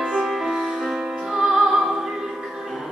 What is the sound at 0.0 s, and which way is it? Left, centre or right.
Music, centre.